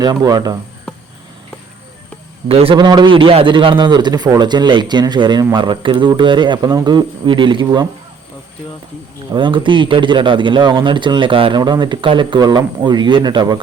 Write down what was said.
പോവാട്ടോ ഗൈസ്. അപ്പോൾ നമ്മുടെ വീഡിയോ ആദ്യമായിട്ട് കാണുന്നത് തീർച്ചയായിട്ടും ഫോളോ ചെയ്യാനും ലൈക്ക് ചെയ്യാനും ഷെയർ ചെയ്യാനും മറക്കരുത് കൂട്ടുകാരെ. അപ്പോൾ നമുക്ക് വീഡിയോയിലേക്ക് പോകാം. അപ്പോൾ നമുക്ക് തീറ്റ അടിച്ചിട്ടാ, അധികം ലോങ്ങൊന്നും അടിച്ചിട്ടില്ല. കാരണം ഇവിടെ വന്നിട്ട് കലക്ക് വെള്ളം ഒഴുകി വരുന്നുട്ടോ. അപ്പോൾ.